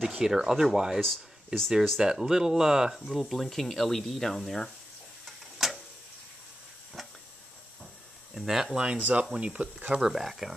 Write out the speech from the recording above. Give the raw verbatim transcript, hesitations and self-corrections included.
Indicator otherwise is there's that little, uh, little blinking L E D down there, and that lines up when you put the cover back on.